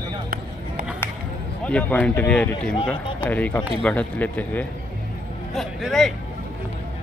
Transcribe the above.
ये पॉइंट भी एरी टीम का, एरी काफ़ी बढ़त लेते हुए।